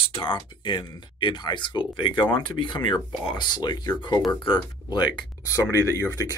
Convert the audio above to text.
Stop in high school. They go on to become your boss, like your coworker, like somebody that you have to